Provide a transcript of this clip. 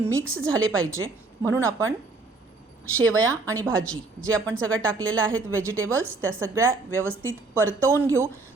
Mix झाले पाहिजे, म्हणून आपण शेवया आणि भाजी जे आपण सगळं टाकलेलं आहेत व्हेजिटेबल्स, त्या सगळ्या व्यवस्थित परतवून घेऊ.